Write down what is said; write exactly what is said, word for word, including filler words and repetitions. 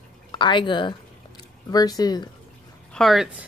Iga versus Hearts.